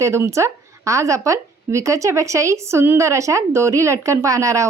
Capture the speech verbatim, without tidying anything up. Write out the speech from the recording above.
आहे तुमचं. आज आपण विकतच्यापेक्षाही सुंदर अशा दोरी लटकन पाहणार आहोत.